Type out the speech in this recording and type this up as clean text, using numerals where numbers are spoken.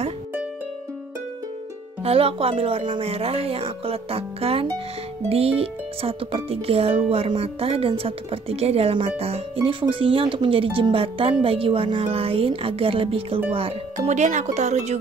Lalu aku ambil warna merah yang aku letakkan di 1/3 luar mata dan 1/3 dalam mata. Ini fungsinya untuk menjadi jembatan bagi warna lain agar lebih keluar. Kemudian aku taruh juga